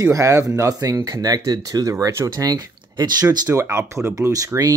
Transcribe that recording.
You have nothing connected to the RetroTink, it should still output a blue screen.